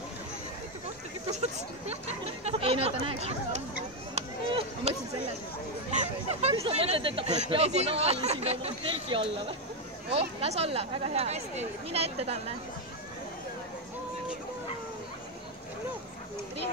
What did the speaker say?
Ei no ta näeks, kus ta on. Ma mõtlesin selles mõttes. Mis sa mõtled, et ta paneb diagonaali sinna telgi alla või? Oh, las olla, väga hea. Mine ette talle.